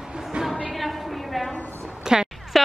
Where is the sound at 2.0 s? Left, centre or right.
Centre.